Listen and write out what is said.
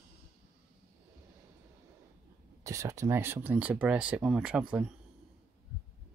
Just have to make something to brace it when we're travelling.